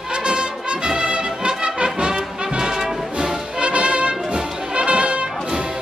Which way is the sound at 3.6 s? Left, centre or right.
Right.